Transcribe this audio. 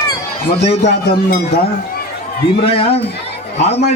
ಮತ್ತೈತ ಆತಂದಂತ ಭೀಮರಾಯ ಹಾಳು ಮಾಡಿ.